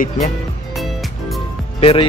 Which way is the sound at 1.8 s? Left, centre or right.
Left.